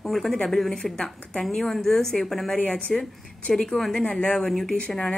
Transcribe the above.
உங்களுக்கு வந்து double benefit தான். தண்ணியும் வந்து சேவ் பண்ண மாதிரி ஆச்சு, செடிக்கும் வந்து நல்ல ஒரு நியூட்ரிஷனான.